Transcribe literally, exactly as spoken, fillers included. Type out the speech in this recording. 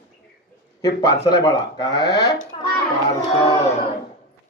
हे पार्सल आहे बाळा. काय पार्सल?